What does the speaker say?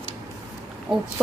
ऊपर।